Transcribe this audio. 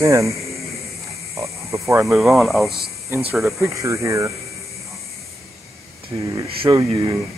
In. Before I move on, I'll insert a picture here to show you.